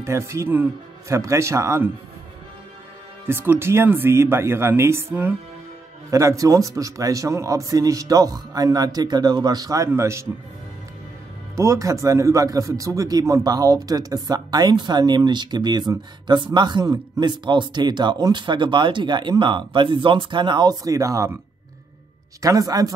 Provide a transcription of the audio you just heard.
Perfiden Verbrecher an. Diskutieren Sie bei Ihrer nächsten Redaktionsbesprechung, ob Sie nicht doch einen Artikel darüber schreiben möchten. Burg hat seine Übergriffe zugegeben und behauptet, es sei einvernehmlich gewesen. Das machen Missbrauchstäter und Vergewaltiger immer, weil sie sonst keine Ausrede haben. Ich kann es einfach